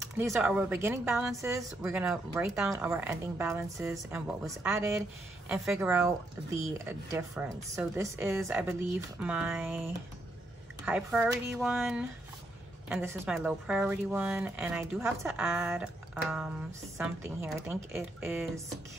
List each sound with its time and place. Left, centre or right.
0.2 s a woman's voice: centre
10.9 s a woman's voice: centre